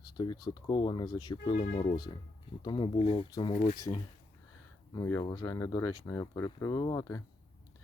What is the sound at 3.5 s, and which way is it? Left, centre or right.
Speech, left.